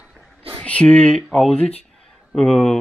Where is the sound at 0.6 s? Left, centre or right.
Left.